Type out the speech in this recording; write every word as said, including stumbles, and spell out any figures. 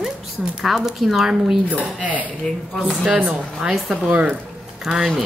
Um caldo Knorr moído. É, ele é em pozinho. Kitano, mais sabor. Carne.